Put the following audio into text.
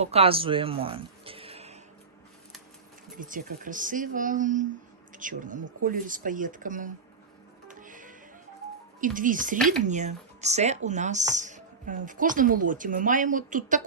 Показуємо. Дивіться, яка красива, в чорному кольорі з паєтками. І дві срібні — це у нас в кожному лоті ми маємо тут.